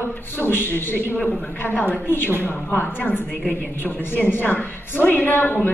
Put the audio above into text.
素食，是因为我们看到了地球暖化这样子的一个严重的现象，所以呢，我们。